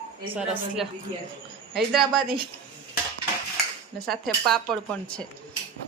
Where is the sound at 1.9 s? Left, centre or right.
Centre.